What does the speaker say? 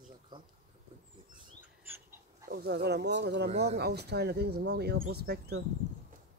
Soll er morgen austeilen, dann kriegen sie morgen ihre Prospekte.